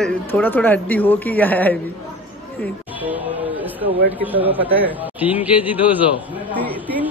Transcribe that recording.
थोड़ा थोड़ा हड्डी हो के ही आया है अभी। तो इसका वेट कितना होगा पता है? 3 kg 200। 3।